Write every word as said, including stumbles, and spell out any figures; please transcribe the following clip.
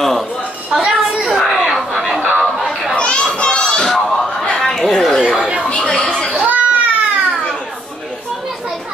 好像是。哦。哇！